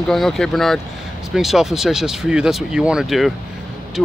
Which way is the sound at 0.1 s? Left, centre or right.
Centre.